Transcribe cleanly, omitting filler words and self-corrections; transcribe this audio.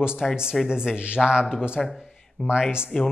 Gostar de ser desejado, gostar. Mas eu